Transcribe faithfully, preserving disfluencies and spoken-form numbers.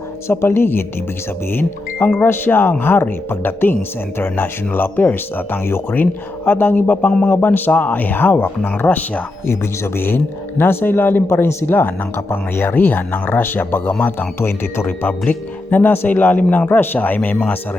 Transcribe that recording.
Sa paligid. Ibig sabihin, ang Russia ang hari pagdating sa international affairs at ang Ukraine at ang iba pang mga bansa ay hawak ng Russia. Ibig sabihin, nasa ilalim pa rin sila ng kapangyarihan ng Russia, bagamat ang twenty-two Republic na nasa ilalim ng Russia ay may mga sarili.